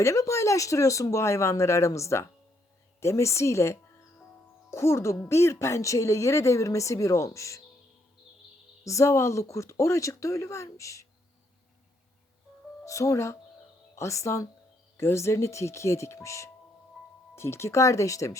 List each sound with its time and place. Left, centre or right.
0.0 s speech: left
8.8 s speech: left
12.8 s speech: left
17.0 s music: centre
17.3 s speech: left